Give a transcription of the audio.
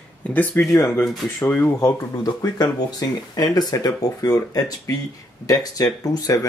In this video, I'm going to show you how to do the quick unboxing and setup of your HP DeskJet